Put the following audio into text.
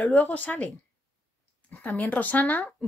Luego sale también Rosana.